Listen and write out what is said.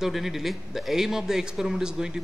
Without any delay, the aim of the experiment is going to